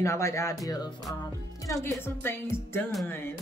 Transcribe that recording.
I like the idea of, you know, getting some things done.